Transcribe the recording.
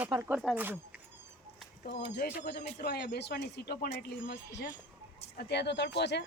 સફર કરતા રહીશું. તો જોઈ શકો છો મિત્રો, અહીંયા બેસવાની સીટો પણ એટલી મસ્ત છે. અત્યારે તો તડકો છે.